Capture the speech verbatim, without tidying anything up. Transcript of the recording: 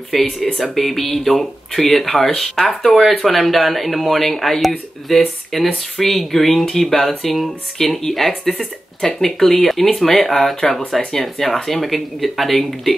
Face is a baby, don't treat it harsh. Afterwards, when I'm done in the morning, I use this Innisfree Green Tea Balancing Skin E X. This is technically, ini sebenarnya uh, travel size-nya. Yang aslinya mereka ada yang gede.